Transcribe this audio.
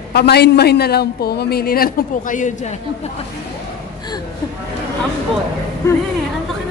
Pamain-main na lang po. Mamili na lang po kayo dyan. Ambot. Eh, ang laki.